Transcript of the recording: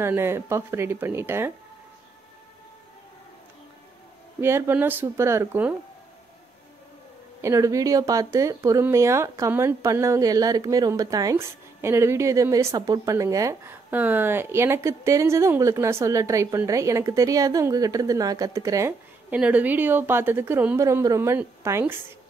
நான் puff ready பண்ணிட்டேன். Wear பண்ணால் சூப்பராக இருக்கும். என்னோடய வீடியோ பார்த்து பொறுமையாக கமெண்ட் பண்ணவங்க எல்லாருக்குமே ரொம்ப thanks. என்னோடய வீடியோ இதேமாதிரி சப்போர்ட் பண்ணுங்கள். எனக்கு தெரிஞ்சதை உங்களுக்கு நான் சொல்ல ட்ரை பண்ணுறேன். எனக்கு தெரியாத உங்ககிட்ட இருந்து நான் கற்றுக்கிறேன். என்னோடய வீடியோ பார்த்ததுக்கு ரொம்ப ரொம்ப ரொம்ப thanks.